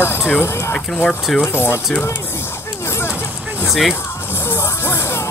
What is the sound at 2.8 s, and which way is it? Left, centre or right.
Vehicle, left.